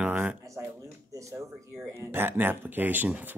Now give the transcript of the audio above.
On it. As I loop this over here and patent application.